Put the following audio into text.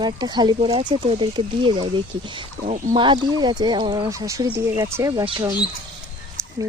একটা খালি পড়ে আছে, তো ওদেরকে দিয়ে যাই দেখি। মা দিয়ে গেছে, আমার শাশুড়ি দিয়ে গেছে, বাট।